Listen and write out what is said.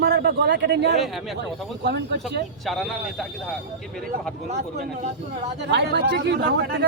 মারার বা গলা কেটে নেওয়ার আমি একটা কথা বলবো, কমেন্ট করছে। চারানা নেতাকে কে মেরে কেউ হাত বন্ধ করবে নাকি? ভয় পাচ্ছে কি ভাঙড় থেকে?